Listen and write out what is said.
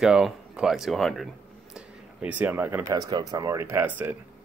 Go, collect 200. Well, you see, I'm not going to pass go because I'm already past it.